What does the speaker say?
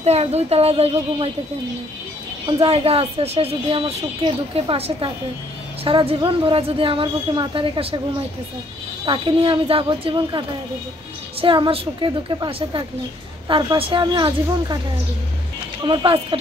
আর দুই তলা যাইব ঘুমাইতে কেমনে? কোন জায়গা আছে, সে যদি আমার সুখে দুঃখে পাশে থাকে, সারা জীবন ভরা যদি আমার বুকে মাথা রেখে সে ঘুমাইতে চায়, তাকে নিয়ে আমি যাবজ্জীবন কাটাইয়া দেবো। সে আমার সুখে দুঃখে পাশে থাকলে তার পাশে আমি আজীবন কাটাইয়া দেবো। আমার 5 কাঠা।